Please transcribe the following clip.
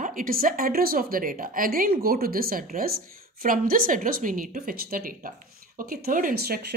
It is the address of the data. Again, go to this address. From this address, we need to fetch the data. Okay, third instruction.